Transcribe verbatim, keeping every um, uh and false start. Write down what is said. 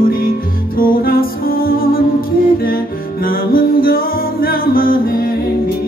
우리 돌아선 길에 남은 건 나만의.